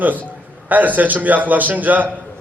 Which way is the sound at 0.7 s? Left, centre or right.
Right.